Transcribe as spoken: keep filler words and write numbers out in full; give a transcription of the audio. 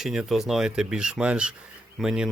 То, знаєте, більш-менш мені.